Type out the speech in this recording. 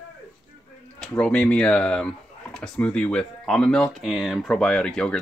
Ro made me a smoothie with almond milk and probiotic yogurt.